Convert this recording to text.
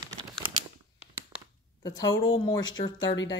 The Total Moisture 30-Day